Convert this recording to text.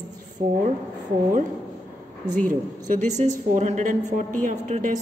4 4 0. So this is 440 after.